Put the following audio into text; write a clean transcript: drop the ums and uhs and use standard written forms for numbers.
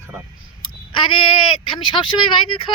খারাপ। আরে আমি সবসময় বাইরের খাবার।